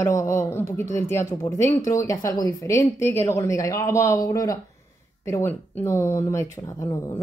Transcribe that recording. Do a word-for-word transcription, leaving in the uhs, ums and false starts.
Un poquito del teatro por dentro y hacer algo diferente, que luego no me digáis, ah, va, Aurora. Pero bueno, no, no me ha hecho nada, no, no.